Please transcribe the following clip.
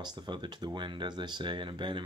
The feather to the wind, as they say, and abandon.